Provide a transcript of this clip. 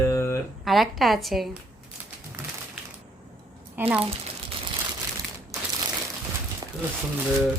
আর একটা আছে, এ নাও। খুব সুন্দর।